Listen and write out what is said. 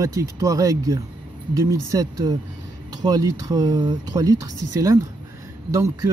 Touareg 2007, 3 litres, 3 litres, 6 cylindres. Donc.